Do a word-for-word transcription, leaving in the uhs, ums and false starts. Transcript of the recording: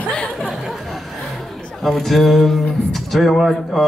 아무튼 저희 영화. 어,